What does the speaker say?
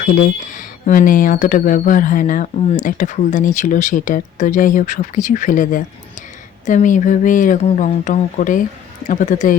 ফেলে মানে অতটা ব্যবহার হয় না। একটা ফুলদানি ছিল সেটার, তো যাই হোক সব কিছুই ফেলে দেয়া। তো আমি এভাবে এরকম রং টং করে আপাতত।